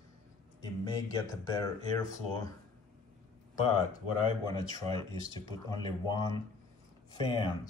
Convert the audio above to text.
It may get a better airflow, but what I want to try is to put only one fan.